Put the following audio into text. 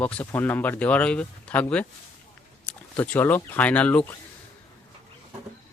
বক্সে phone number দেওয়া থাকবে। তো চলো, ফাইনাল লুক।